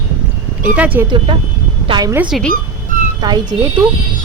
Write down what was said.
এটা যেহেতু একটা টাইমলেস রিডিং, তাই যেহেতু